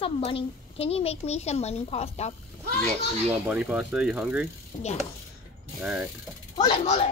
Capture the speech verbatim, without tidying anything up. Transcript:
Some bunny. Can you make me some bunny pasta? You want, you want bunny pasta? You hungry? Yes. All right. Holy moly!